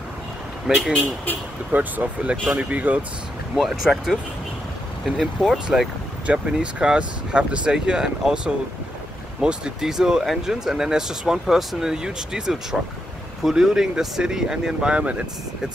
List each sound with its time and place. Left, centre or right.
0.7 s speech: centre
1.7 s speech: centre
3.5 s speech: centre